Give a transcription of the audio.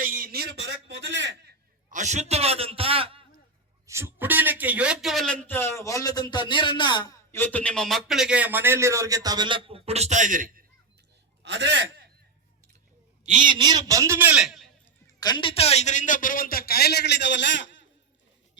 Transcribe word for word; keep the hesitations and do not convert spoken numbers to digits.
ಈ ನೀರು ಬರಕ್ ಮೊದಲೇ ಅಶುದ್ಧವಾದಂತ, ಶು- ಕುಡಿಯಲಿಕ್ಕೆ ಯೋಗ್ಯವಲ್ಲಂತ ವಲ್ಲದಂತ ನೀರನ್ನ ಇವತ್ತು ನಿಮ್ಮ ಮಕ್ಕಳಿಗೆ, ಮನೆಯಲ್ಲಿರೋರಿಗೆ ತಾವೆಲ್ಲ ಕು- ಕುಡಿಸ್ತಾ ಇದ್ದೀರಿ. ಆದ್ರೆ ಈ ನೀರು ಬಂದ ಮೇಲೆ ಖಂಡಿತ ಇದರಿಂದ ಬರುವಂತ ಕಾಯಿಲೆಗಳಿದಾವಲ್ಲ.